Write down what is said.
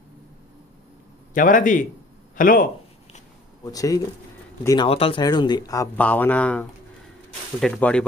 ఎవరది? హలో. వచ్చి దీని అవతల సైడ్ ఉంది ఆ భావన డెడ్ బాడీ.